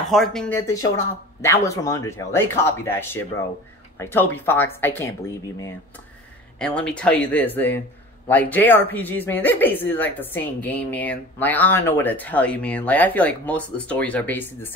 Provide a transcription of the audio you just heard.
Hard thing that they showed off, that was from Undertale. They copied that shit, bro. Like, Toby Fox, I can't believe you, man. And let me tell you this, then. Like, JRPGs, man, they basically like the same game, man. Like, I don't know what to tell you, man. Like, I feel like most of the stories are basically the